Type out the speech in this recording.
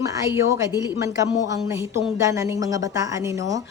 Maayo kay dili man kamo ang nahitungdan aning mga bataan ni, no.